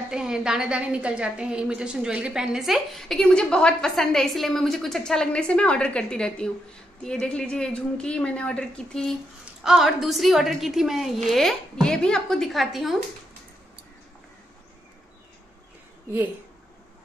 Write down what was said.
हैं, दाने दाने निकल जाते हैं इमिटेशन ज्वेलरी पहनने से, लेकिन मुझे बहुत पसंद है, इसलिए मैं मुझे कुछ अच्छा लगने से मैं ऑर्डर करती रहती हूँ। तो ये देख लीजिए, झुमकी मैंने ऑर्डर की थी और दूसरी ऑर्डर की थी मैं ये भी आपको दिखाती हूँ। ये।